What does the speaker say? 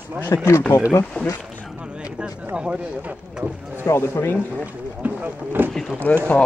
Sjekk hjulkåpe. Luft. Skader på ving. Pitotrør, ta.